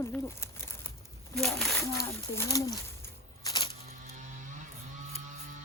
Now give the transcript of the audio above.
ลูก เดี๋ยวงานเต็มแล้วมัน